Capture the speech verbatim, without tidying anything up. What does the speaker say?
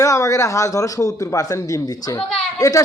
আমাদের হাঁস ধরো সত্তর পার্সেন্ট ডিম দিচ্ছে, এটা।